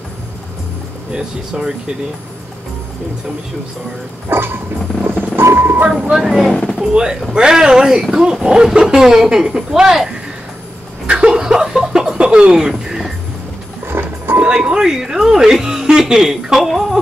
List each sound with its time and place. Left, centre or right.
1.1 s speech: centre
4.3 s dog: right
5.3 s vehicle: right
5.9 s speech: centre
6.2 s speech: centre
6.9 s speech: centre
11.1 s chuckle: centre
13.8 s music: right
14.4 s speech: right